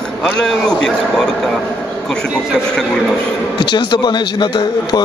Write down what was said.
Ale lubię sport, a koszykówkę w szczególności. I często pan jeździ na te